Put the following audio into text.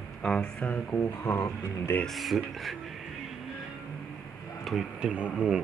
朝ごはんです。と言ってももう。